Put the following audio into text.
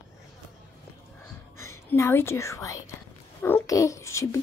Now we just wait. Okay, should be.